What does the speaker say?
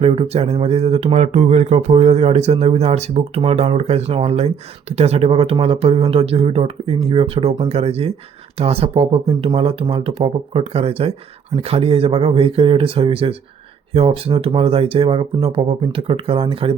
YouTube चॅनलमध्ये. जर तुम्हाला टू व्हीलर किंवा फोर व्हीलर गाडीचं नवीन RC book तुम्हाला डाउनलोड करायचं ऑनलाईन, तर त्यासाठी बघा, तुम्हाला parivahan.gov.in ही वेबसाईट ओपन करायची आहे. तर असा पॉपअप येऊन तुम्हाला तो पॉपअप कट करायचा आहे आणि खाली यायचं. बघा, vehicle related services हे ऑप्शनवर तुम्हाला जायचं आहे. बघा, पुन्हा पॉपअप इन cut करा आणि खाली.